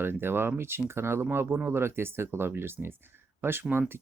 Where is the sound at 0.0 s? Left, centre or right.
Right.